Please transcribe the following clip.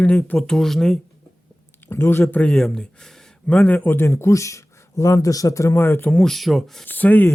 Потужний, дуже приємний. У мене один кущ ландиша тримаю, тому що цей.